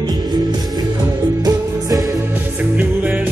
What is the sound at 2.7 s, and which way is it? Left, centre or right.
Music, right.